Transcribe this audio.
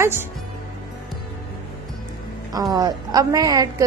और अब मैं ऐड